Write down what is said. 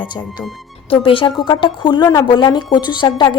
গেছে একদম। তো প্রেশার কুকারটা খুললো না বলে আমি কচুর শাকটা আগে